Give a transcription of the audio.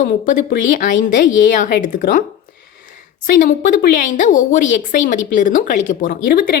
30.5 ஏ ஆக எடுத்துக்கிறோம். ஸோ இந்த 30.5 ஒவ்வொரு எக்ஸ்ஐ மதிப்பிலிருந்தும் கழிக்க போகிறோம். 22.